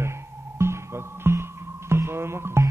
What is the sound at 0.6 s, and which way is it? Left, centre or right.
Music, right.